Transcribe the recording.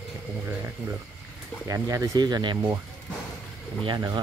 Cũng rẻ cũng được, giảm giá tí xíu cho anh em mua, giảm giá nữa.